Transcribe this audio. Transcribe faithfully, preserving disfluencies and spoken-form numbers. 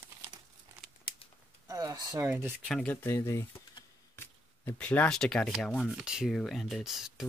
Uh, sorry, just trying to get the, the, the plastic out of here. One, two, and it's three.